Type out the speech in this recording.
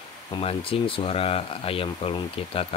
memancing suara ayam pelung kita.